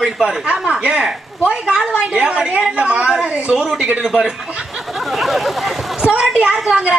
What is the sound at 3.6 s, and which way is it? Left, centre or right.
Speech, centre.